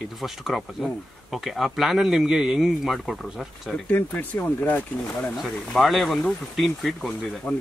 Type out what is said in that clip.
ಇದು first crop sir. Okay, ಆ ಪ್ಲಾನಲ್ಲಿ ನಿಮಗೆ ಹೆಂಗ್ ಮಾಡಿಕೊಟ್ರು ಸರ್? ಸರಿ, 15 ಫೀಟ್ಸ್ಗೆ ಒಂದು ಗಿಡ ಹಾಕಿನಿ ಬಾಳೆನ. ಸರಿ, ಬಾಳೆ ಒಂದು 15 ಫೀಟ್ ಒಂದಿದೆ. ಒಂದು.